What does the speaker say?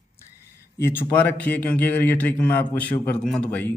ये छुपा रखी है क्योंकि अगर ये ट्रिक मैं आपको शो कर दूंगा तो भाई।